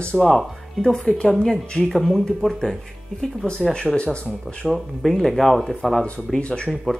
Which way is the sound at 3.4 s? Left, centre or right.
Left.